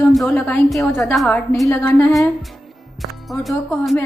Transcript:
हम डो लगाएंगे वो ज़्यादा हार्ड नहीं लगाना है और डो को हमें।